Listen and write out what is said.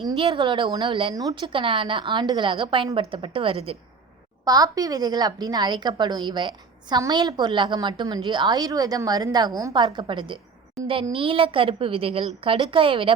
இந்தியர்களோட உணவில் நூற்றுக்கணக்கான ஆண்டுகளாக பயன்படுத்தப்பட்டு வருது. பாப்பி விதைகள் அப்படின்னு அழைக்கப்படும் இவை சமையல் பொருளாக மட்டுமின்றி ஆயுர்வேத மருந்தாகவும் பார்க்கப்படுது. இந்த நீல கருப்பு விதைகள் கடுக்காயை விட.